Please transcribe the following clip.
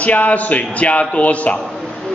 加水加多少？